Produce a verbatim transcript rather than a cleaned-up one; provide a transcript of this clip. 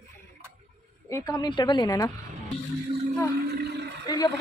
एक का हमने इंटरवल लेना है ना। हाँ, एरिया।